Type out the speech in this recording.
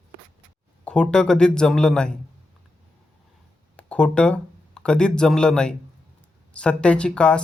खोटं कधीच जमलं नाही. खोटं कधीच जमलं नाही. सत्याची कास.